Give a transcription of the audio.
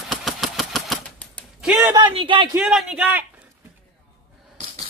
9番2回、9番2回。